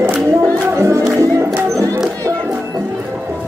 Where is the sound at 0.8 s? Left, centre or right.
Right.